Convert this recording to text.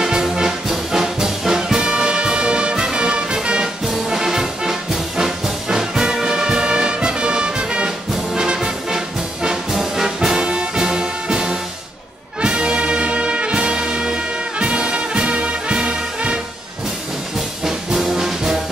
(no speech)